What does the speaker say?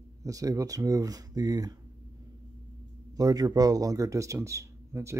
It's able to move the larger bow longer distance, and it's